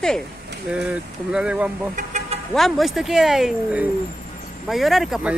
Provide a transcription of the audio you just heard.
Usted? De comunidad de Huambo. Huambo, esto queda en Mayorarca.